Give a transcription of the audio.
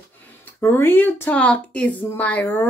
Real talk is my